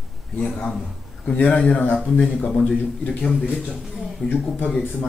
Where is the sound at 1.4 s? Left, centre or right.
Left.